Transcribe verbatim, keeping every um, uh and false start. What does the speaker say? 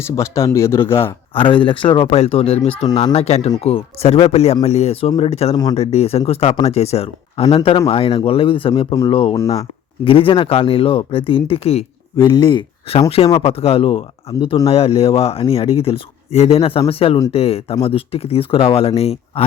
Bus stand ఎదురుగా అరవై ఐదు లక్షల రూపాయలతో నిర్మిస్తున్న అన్న క్యాంటీన్కు సర్వేపల్లి ఎమ్మెల్యే సోమిరెడ్డి చంద్రమోహన్ రెడ్డి శంకుస్థాపన చేశారు. అనంతరం ఆయన గొల్లవీధి సమీపంలో ఉన్న గిరిజన కాలనీలో ప్రతి ఇంటికి వెళ్లి సంక్షేమ పథకాలు అందుతున్నాయా లేవా అని అడిగి తెలుసు, ఏదైనా సమస్యలుంటే తమ దృష్టికి తీసుకురావాలని.